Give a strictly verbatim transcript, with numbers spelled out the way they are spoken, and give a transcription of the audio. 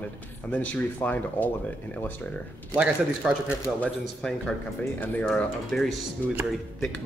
And then she refined all of it in Illustrator. Like I said, these cards are printed from the Legends Playing Card Company, and they are a very smooth, very thick.